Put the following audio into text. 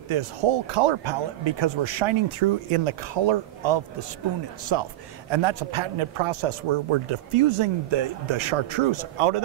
This whole color palette because we're shining through in the color of the spoon itself. And that's a patented process where we're diffusing the chartreuse out of